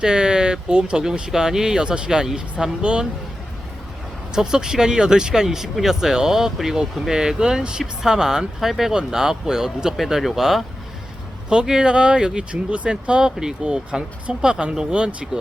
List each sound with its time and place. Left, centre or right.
0.0 s speech: centre
4.4 s speech: centre